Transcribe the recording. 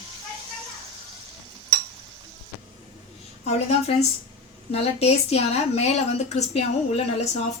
அவ்வளோதான் ஃப்ரெண்ட்ஸ், நல்லா டேஸ்டியான, மேலே வந்து கிறிஸ்பியாகவும் உள்ளே நல்லா சாஃப்ட்.